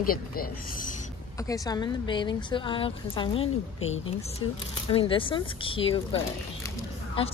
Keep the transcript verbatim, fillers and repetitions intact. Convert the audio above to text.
Get this. Okay, so I'm in the bathing suit aisle because I want a new bathing suit. I mean, this one's cute, but I have